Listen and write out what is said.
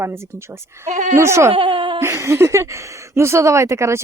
Пам'ять закінчилась. Ну що? Ну що, давайте, короче.